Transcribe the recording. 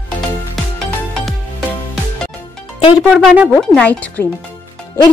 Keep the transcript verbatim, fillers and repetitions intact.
এরপর বানাবো night cream. এর